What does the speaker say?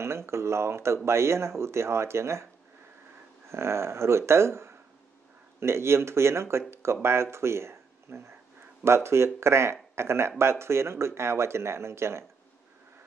ហ្នឹងកន្លងទៅ3ណា ឧទាហរណ៍អញ្ចឹងណា។ រួចទៅអ្នកយាមទ្វារហ្នឹងក៏បើកទ្វារហ្នឹង បើកទ្វារក្រាក អាគណៈបើកទ្វារហ្នឹងដូចអាវចនៈហ្នឹងអញ្ចឹង។